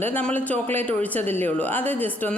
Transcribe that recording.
നമ്മൾ ചോക്ലേറ്റ് ഒഴിച്ചതല്ലേ ഉള്ളൂ, അത് ജസ്റ്റ് ഒന്ന്.